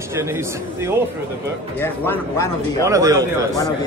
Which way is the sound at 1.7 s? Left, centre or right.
Centre.